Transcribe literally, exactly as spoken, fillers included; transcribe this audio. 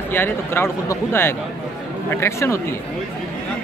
आ रही है तो क्राउड खुद ब खुद आएगा, अट्रैक्शन होती है।